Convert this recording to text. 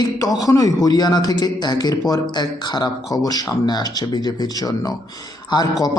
ঠিক তখনই হরিয়ানা থেকে একের পর এক খারাপ খবর সামনে আসছে বিজেপির জন্য। আর কপাল।